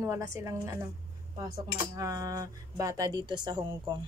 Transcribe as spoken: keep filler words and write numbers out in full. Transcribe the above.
Wala silang ano, pasok mga bata dito sa Hong Kong.